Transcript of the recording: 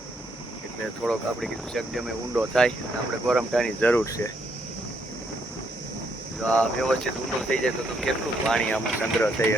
એટલે થોડોક આપણે કીધું ચેકડેમ ઊંડો થાય અને આપણે ગોરમટાની જરૂર છે. જો આ વ્યવસ્થિત ઊંડો થઈ જાય તો કેટલું પાણી આમાં સંગ્રહ થઈ.